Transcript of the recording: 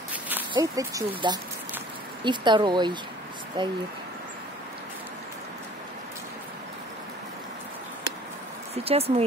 Это чудо. И второй стоит. Сейчас мы